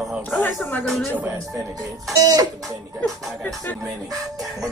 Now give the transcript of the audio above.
I like something like a listen. Get your ass finished, bitch. I got too many.